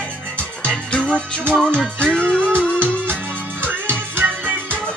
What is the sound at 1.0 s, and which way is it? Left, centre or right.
Music, left.